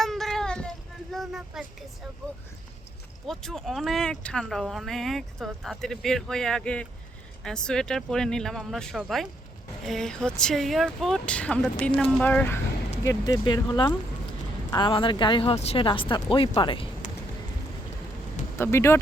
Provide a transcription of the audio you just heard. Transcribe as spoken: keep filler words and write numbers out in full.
আমরা হলো লুনা পার্কে যাবো। প্রচুর অনেক ঠান্ডা, অনেক। তো তাড়াতাড়ি বের হয়ে আগে সোয়েটার পরে নিলাম আমরা সবাই। এই হচ্ছে এয়ারপোর্ট, আমরা তিন নাম্বার গেট দিয়ে বের হলাম, আর আমাদের গাড়ি হচ্ছে রাস্তার ওই পারে। তো ভিডিওটা।